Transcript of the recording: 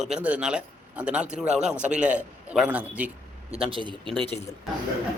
பிறந்ததுனால அந்த நாள் திருவிழாவில் அவங்க சபையில் வழங்கினாங்க. ஜி, இதுதான் செய்திகள், இன்றைய செய்திகள்.